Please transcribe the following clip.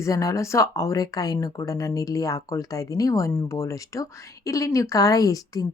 ಸೀಸನಲ್ಲ, so ಅವರೆಕಾಯನ್ನು ಕೂಡ ನಾನು ಇಲ್ಲಿ ಹಾಕ್ಕೊಳ್ತಾ ಇದ್ದೀನಿ ಒಂದು ಬೌಲಷ್ಟು. ಇಲ್ಲಿ ನೀವು ಖಾರ ಎಷ್ಟು.